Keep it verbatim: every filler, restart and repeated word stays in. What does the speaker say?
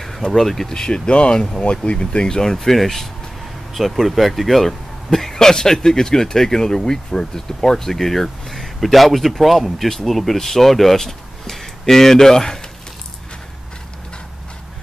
I'd rather get the shit done. I don't like leaving things unfinished, so I put it back together because I think it's gonna take another week for the parts to get here. But that was the problem, just a little bit of sawdust. And uh,